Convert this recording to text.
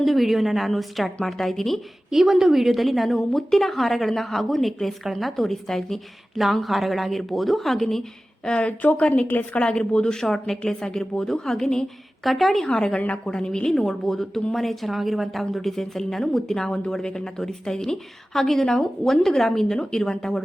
ಒಂದು ವಿಡಿಯೋನ ನಾನು ಸ್ಟಾರ್ಟ್ ಮಾಡ್ತಾ ಇದ್ದೀನಿ. ಈ ಒಂದು ವಿಡಿಯೋದಲ್ಲಿ ನಾನು ಮುತ್ತಿನ ಹಾರಗಳನ್ನು ಹಾಗೂ ನೆಕ್ಲೆಸ್ಗಳನ್ನು ತೋರಿಸ್ತಾ ಇದ್ದೀನಿ. ಲಾಂಗ್ ಹಾರಗಳಾಗಿರ್ಬೋದು, ಹಾಗೆಯೇ ಚೋಕರ್ ನೆಕ್ಲೆಸ್ಗಳಾಗಿರ್ಬೋದು, ಶಾರ್ಟ್ ನೆಕ್ಲೆಸ್ ಆಗಿರ್ಬೋದು, ಹಾಗೆಯೇ ಕಟಾಣಿ ಹಾರಗಳನ್ನ ಕೂಡ ನೀವು ಇಲ್ಲಿ ನೋಡ್ಬೋದು. ತುಂಬಾ ಚೆನ್ನಾಗಿರುವಂಥ ಒಂದು ಡಿಸೈನ್ಸಲ್ಲಿ ನಾನು ಮುತ್ತಿನ ಒಂದು ಒಡವೆಗಳನ್ನ ತೋರಿಸ್ತಾ ಇದ್ದೀನಿ. ಹಾಗೆ ಇದು ನಾವು 1 ಗ್ರಾಮಿಂದನೂ ಇರುವಂಥ ಒಡವೆ.